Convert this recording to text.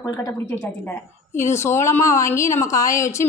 கொழுக்கட்டை பிடிச்சி வச்சாச்சுங்க. இது சோளமாக வாங்கி நம்ம காய வச்சு.